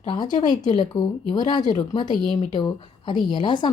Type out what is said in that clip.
రాజవైద్యులకు యువరాజు రుగ్మత ఏమిటో, అది ఎలా